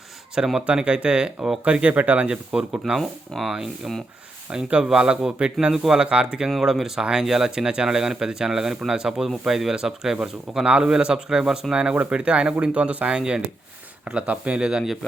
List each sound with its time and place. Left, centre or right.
0.4 s a man's voice: centre
0.7 s a man's voice: right
1.8 s speech: right
2.3 s a man's voice: right
3.0 s speech: centre
4.5 s a man's voice: centre
6.0 s a man's voice: right
6.6 s a man's voice: centre
10.7 s a man's voice: right
13.1 s a man's voice: right
14.3 s speech: right
14.6 s a man's voice: centre